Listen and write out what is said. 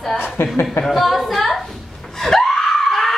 Lasse?